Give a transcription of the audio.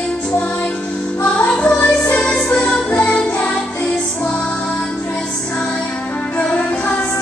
Entwined, our voices will blend at this wondrous time. No.